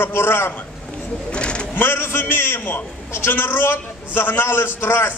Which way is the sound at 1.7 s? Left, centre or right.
Left.